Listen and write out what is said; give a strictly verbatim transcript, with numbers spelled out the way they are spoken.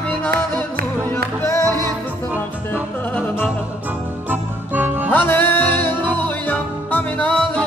Amin, aleluia, pe Iisus să-L așteptăm. Aleluia, amin, aleluia.